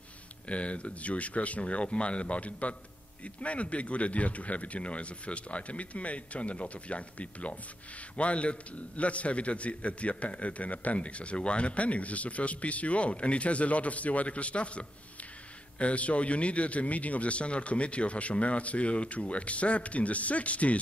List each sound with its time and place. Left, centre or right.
0.5 s a man's voice: left